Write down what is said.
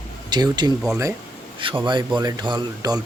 ঢেউটিন বলে, সবাই বলে।